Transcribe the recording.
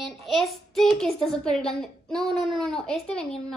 Este que está súper grande. No, no, no, no, no. Este venía en una